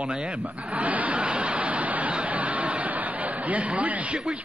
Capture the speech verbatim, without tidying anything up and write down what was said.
one A M. Yes, well, I... Which, which